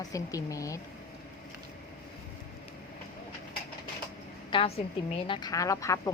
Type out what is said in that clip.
เซนติเมตร 9 เซนติเมตรนะคะ เราพับลง